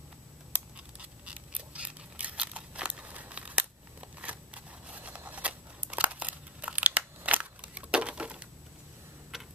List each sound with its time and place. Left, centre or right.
0.5 s scissors: centre
9.3 s tick-tock: centre